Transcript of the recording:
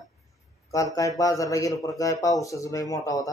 काल काय बाजारला गेलो, पण काय पाऊसच लय मोठा होता.